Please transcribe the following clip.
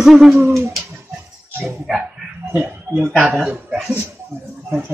มีโอกาส มีโอกาสนะ มีโอกาส.